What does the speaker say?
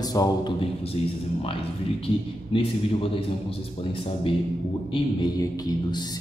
Pessoal, tudo bem com vocês? Mais um vídeo aqui. Nesse vídeo eu vou estar ensinando como vocês podem saber o e-mail aqui do